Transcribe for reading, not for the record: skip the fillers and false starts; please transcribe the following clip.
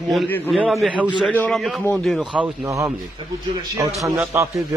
اللي راهم يحوسوا عليه راهم كوموندينو خاوتنا هاملي. او دخلنا tapis.